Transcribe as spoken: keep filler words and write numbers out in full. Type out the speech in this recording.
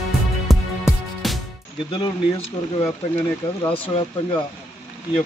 గిద్దలూరు నియోజకవర్గ వ్యాప్తంగానే కాదు, రాష్ట్ర వ్యాప్తంగా ఈ యొక్క